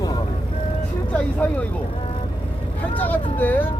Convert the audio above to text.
7자 이상이요, 이거. 8자 같은데?